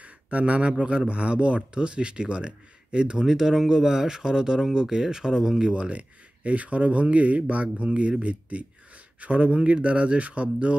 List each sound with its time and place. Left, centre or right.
0.0 s a sound: right
0.7 s speech: right
5.7 s speech: right